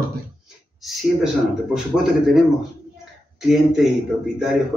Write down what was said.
Norte. Siempre zona norte. Por supuesto que tenemos clientes y propietarios.